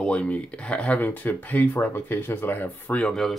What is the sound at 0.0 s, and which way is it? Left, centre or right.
Speech, centre.